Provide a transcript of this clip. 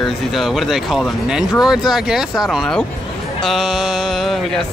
These, what do they call them? Nendroids, I guess? I don't know. We got